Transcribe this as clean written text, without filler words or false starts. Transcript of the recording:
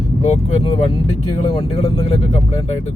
Block വരുന്നത് വണ്ടികൾ എന്തെങ്കിലുമൊക്കെ കംപ്ലൈന്റ് ആയിട്ട്.